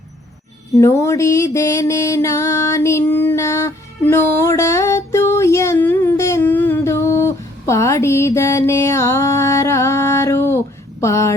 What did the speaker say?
ನೋಡಿದೇನೆ ನಾನಿನ್ನ ನೋಡದು ಎಂದೆಂದು, ಪಾಡಿದನೆ ಆರಾರು.